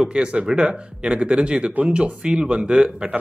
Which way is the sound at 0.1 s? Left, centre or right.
Right.